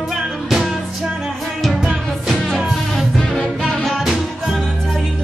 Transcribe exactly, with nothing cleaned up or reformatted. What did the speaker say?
Around bars, trying to hang around with some guys. Like I do, gonna tell you.